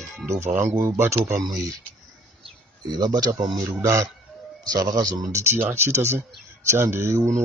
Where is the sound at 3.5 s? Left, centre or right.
Right.